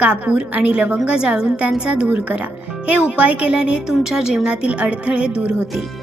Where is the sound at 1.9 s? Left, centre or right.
Right; by 4.5 s centre.